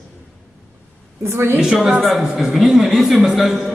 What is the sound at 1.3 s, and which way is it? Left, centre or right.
Speech, right.